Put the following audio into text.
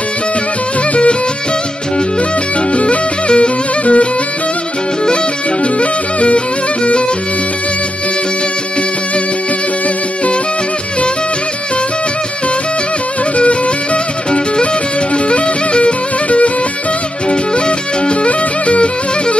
(no speech)